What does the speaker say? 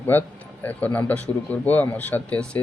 এখন আমরা শুরু করব। আমার সাথে আছে।